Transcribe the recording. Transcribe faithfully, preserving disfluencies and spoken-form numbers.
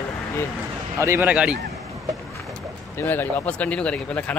ये और ये मेरा गाड़ी, ये मेरा गाड़ी। वापस कंटिन्यू करेंगे, पहले खाना।